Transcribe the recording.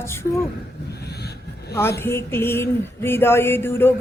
আছো? আধেক লীন হৃদয়ে দূর।